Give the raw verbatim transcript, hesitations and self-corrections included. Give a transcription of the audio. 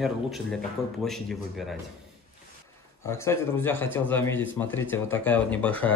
Лучше для какой площади выбирать. А, кстати, друзья, хотел заметить, смотрите, вот такая вот небольшая